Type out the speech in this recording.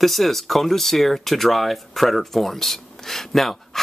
This is conducir, to drive, preterite forms. Now,